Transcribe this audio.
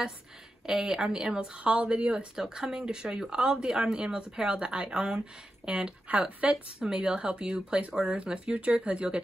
A Arm the Animals haul video is still coming to show you all of the Arm the Animals apparel that I own and how it fits. So maybe I'll help you place orders in the future because you'll get